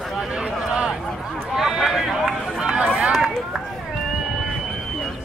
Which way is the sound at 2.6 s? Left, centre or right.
Centre.